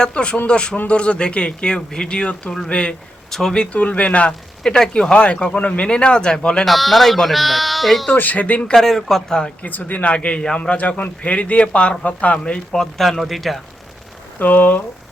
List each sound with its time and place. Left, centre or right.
0.0 s a man's voice: left
3.7 s a man's voice: left
6.7 s speech: centre
8.1 s speech: left
8.7 s speech: centre
9.6 s a man's voice: left
12.7 s speech: centre
14.3 s speech: left